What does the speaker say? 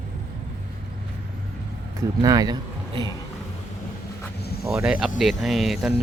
คืบหน้านะ พอได้อัปเดตให้ท่าน